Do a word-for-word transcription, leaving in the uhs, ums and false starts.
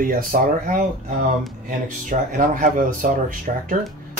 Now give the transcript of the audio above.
The uh, solder out um, and extract, and I don't have a solder extractor.